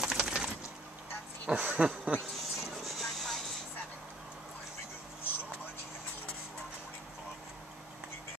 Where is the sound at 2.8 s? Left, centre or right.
Centre.